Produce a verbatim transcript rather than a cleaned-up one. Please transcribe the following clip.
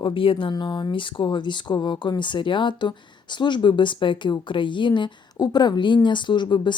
Об'єднаного міського військового комісаріату, Служби безпеки України, Управління Служби безпеки.